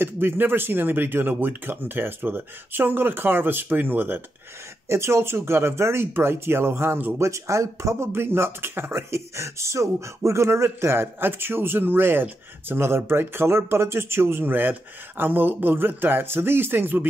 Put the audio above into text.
We've never seen anybody doing a wood cutting test with it. So I'm going to carve a spoon with it. It's also got a very bright yellow handle, which I'll probably not carry. So we're going to rit dye it. I've chosen red. It's another bright colour, but I've just chosen red, and we'll rit dye it. So these things will be